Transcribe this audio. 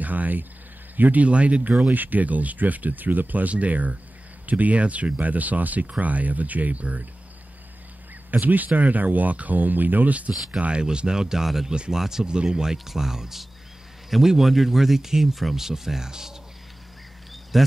High, your delighted girlish giggles drifted through the pleasant air to be answered by the saucy cry of a jaybird. As we started our walk home, we noticed the sky was now dotted with lots of little white clouds, and we wondered where they came from so fast. That's